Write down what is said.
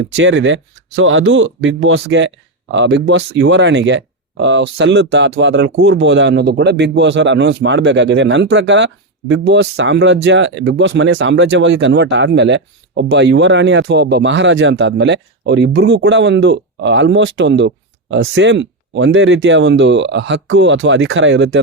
Chair ಇದೆ. So ಅದು big ಬಾಸ್ಗೆ, big boss ಯುವರಾಣಿಗೆ ಸಲ್ಲುತ್ತಾ ಅಥವಾ ಅದರಲ್ಲಿ ಕೂರ್ಬೋದಾ ಅನ್ನೋದು ಕೂಡ ಬಿಗ್ ಬಾಸ್ ಅವರು ಅನೌನ್ಸ್ ಮಾಡಬೇಕಾಗಿದೆ. ನನ್ನ ಪ್ರಕಾರ ಬಿಗ್ ಬಾಸ್ ಸಾಮ್ರಾಜ್ಯ, ಬಿಗ್ ಬಾಸ್ ಮನೆ ಸಾಮ್ರಾಜ್ಯವಾಗಿ ಕನ್ವರ್ಟ್ ಆದಮೇಲೆ, ಒಬ್ಬ ಯುವರಾಣಿ ಅಥವಾ ಒಬ್ಬ ಮಹಾರಾಜ ಅಂತ ಆದಮೇಲೆ ಅವರಿಬ್ಬರಿಗೂ ಕೂಡ ಒಂದು ಆಲ್ಮೋಸ್ಟ್ ಒಂದು ಸೇಮ್ ಒಂದೇ ರೀತಿಯ ಒಂದು ಹಕ್ಕು ಅಥವಾ ಅಧಿಕಾರ ಇರುತ್ತೆ.